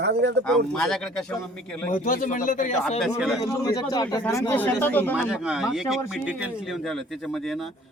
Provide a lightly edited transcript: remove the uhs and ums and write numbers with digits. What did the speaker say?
माझ्याकडे कशामुळे मी केलं की मी महत्वाचं म्हणलं तर या स्वतः अभ्यास केला. सोयाबीन अभ्यास माझ्या एक एक मी डिटेल्स लिहून द्यायला त्याच्यामध्ये ना.